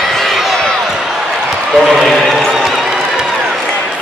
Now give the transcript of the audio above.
Accordingly.